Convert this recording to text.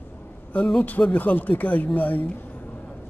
اللطف بخلقك أجمعين.